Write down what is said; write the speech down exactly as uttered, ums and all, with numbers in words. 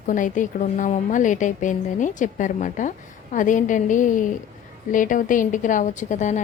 అయితే ఇక్కడ ఉన్నామమ్మా, లేట్ అయిపోయిందని చెప్పారన్నమాట. అదేంటండి, లేట్ అవుతే ఇంటికి రావచ్చు కదా అని.